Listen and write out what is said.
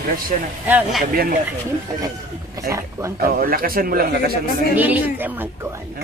Grasya na. Sabihan mo. Oo, lakasan mo lang, lakasan mo lang. Dili sa magkuan.